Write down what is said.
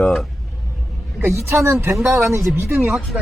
그러니까 이 차는 된다라는 이제 믿음이 확실하게.